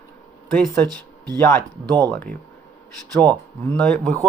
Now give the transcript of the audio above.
Тисяч 5 доларів, що виходить.